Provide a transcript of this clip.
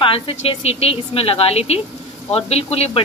5 से 6 सीटी इसमें लगा ली थी और बिल्कुल ही।